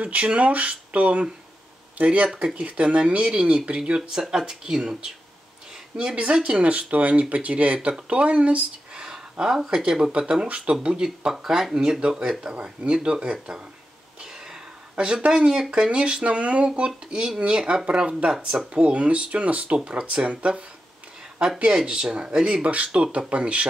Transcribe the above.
Исключено, что ряд каких-то намерений придется откинуть. Не обязательно, что они потеряют актуальность, а хотя бы потому, что будет пока не до этого, не до этого. Ожидания, конечно, могут и не оправдаться полностью на 100%. Опять же, либо что-то помешает.